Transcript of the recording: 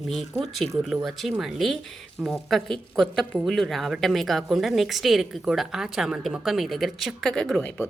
మీకు చిగుర్లు వచ్చి మళ్ళీ మొక్కకి కొత్త పువ్వులు రావటమే కాకుండా నెక్స్ట్ ఇయర్కి కూడా ఆ చామంతి మొక్క మీ దగ్గర చక్కగా గ్రో అయిపోతుంది.